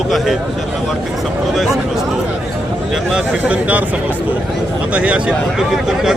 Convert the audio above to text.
आहेत, ज्यांना वारकरी संप्रदाय समजतो, ज्यांना कीर्तनकार समजतो. आता हे असे मोठे कीर्तनकार.